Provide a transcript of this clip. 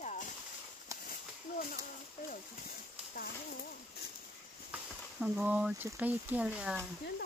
Không có chỉ cái kia là.